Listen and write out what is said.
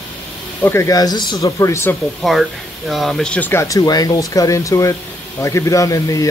Okay guys, this is a pretty simple part. It's just got two angles cut into it. It can be done in the